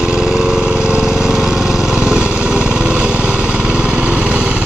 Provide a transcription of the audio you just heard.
(no speech)